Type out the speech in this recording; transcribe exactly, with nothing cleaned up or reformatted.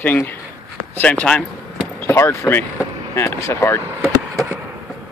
Same time. It's hard for me. Yeah, I said hard.